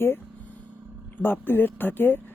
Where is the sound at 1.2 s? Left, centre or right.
Left.